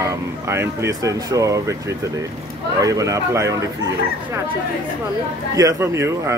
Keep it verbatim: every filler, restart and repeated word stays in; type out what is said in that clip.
Um, are in place to ensure victory today? Or you're going to apply on the field? Strategies for me? Yeah, from you. And